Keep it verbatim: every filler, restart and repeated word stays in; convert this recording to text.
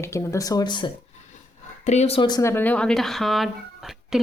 ഇരിക്കുന്നത്. Swords, three of swords എന്ന് പറഞ്ഞാൽ അവരുടെ ഹാർട്ടിൽ.